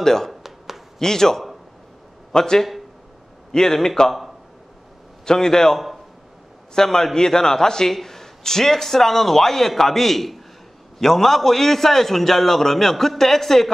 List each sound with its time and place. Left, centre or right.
0.0 s a man's voice: centre
0.3 s a sound: centre
0.9 s a man's voice: centre
5.2 s a man's voice: centre